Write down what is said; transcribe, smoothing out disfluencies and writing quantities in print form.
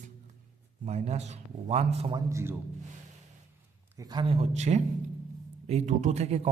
Minus one সমান zero. এখানে হচ্ছে এই দুটো থেকে।